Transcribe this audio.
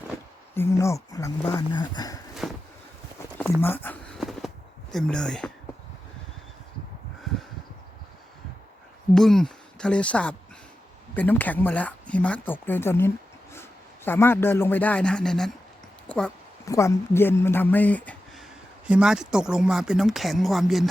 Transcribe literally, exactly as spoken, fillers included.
นี่ข้างนอกหลังบ้านนะฮะ หิมะ เต็มเลย บึงทะเลสาบ เป็นน้ำแข็งหมดแล้ว หิมะตกเลยตอนนี้ สามารถเดินลงไปได้นะฮะในนั้น ความความเย็นมันทำให้ หิมะที่ตกลงมาเป็นน้ำแข็งความเย็น